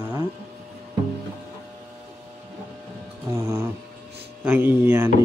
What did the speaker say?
Ang iya ni.